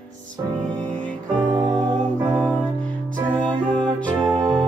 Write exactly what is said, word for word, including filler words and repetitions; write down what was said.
Speak, O Lord, to your church.